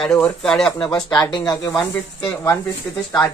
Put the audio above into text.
Work sari अपने पास starting आके 150 से स्टार्ट।